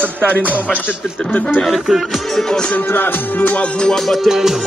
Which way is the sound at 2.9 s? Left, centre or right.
Left.